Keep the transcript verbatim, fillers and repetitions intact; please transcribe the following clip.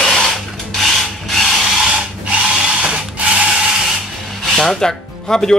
นะครับจากภาพย